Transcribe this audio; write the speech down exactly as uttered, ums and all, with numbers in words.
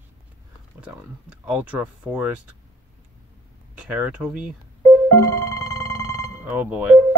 What's that one? Ultra Forest Caterpie. Oh boy.